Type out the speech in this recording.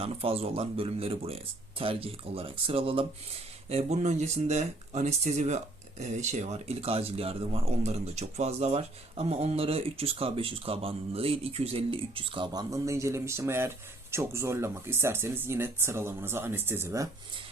Fazla olan bölümleri buraya tercih olarak sıraladım. Bunun öncesinde anestezi ve şey var, ilk acil yardım var. Onların da çok fazla var. Ama onları 300K 500K bandında değil, 250-300K bandında incelemiştim. Eğer çok zorlamak isterseniz yine sıralamanıza anestezi ve